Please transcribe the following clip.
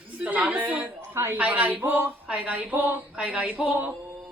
진짜 나는 가위바위보, 가위가위보, 가위가위보.